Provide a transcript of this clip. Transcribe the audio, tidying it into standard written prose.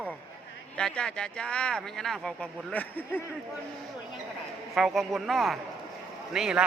จ้าจ้าจ้าจ้า แม่ย่านางเฝ้ากองบุญเลย เฝ้ากองบุญเนาะ นี่ละ